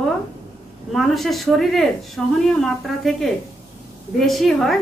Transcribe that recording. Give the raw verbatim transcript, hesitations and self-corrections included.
মানুষের শরীরের সহনীয় মাত্রা থেকে বেশি হয়।